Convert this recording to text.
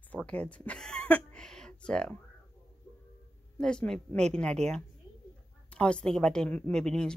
4 kids. So, there's maybe an idea. I was thinking about maybe doing